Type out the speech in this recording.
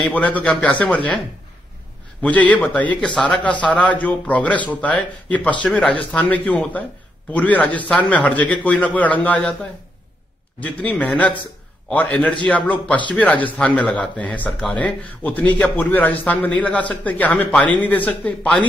नहीं बोला है तो क्या हम प्यासे मर जाएं? मुझे ये बताइए कि सारा का सारा जो प्रोग्रेस होता है ये पश्चिमी राजस्थान में क्यों होता है? पूर्वी राजस्थान में हर जगह कोई ना कोई अड़ंगा आ जाता है। जितनी मेहनत और एनर्जी आप लोग पश्चिमी राजस्थान में लगाते हैं सरकारें, उतनी क्या पूर्वी राजस्थान में नहीं लगा सकते? क्या हमें पानी नहीं दे सकते? पानी।